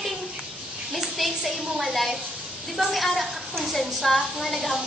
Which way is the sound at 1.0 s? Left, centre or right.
Centre.